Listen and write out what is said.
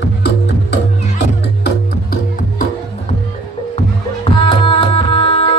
(no speech)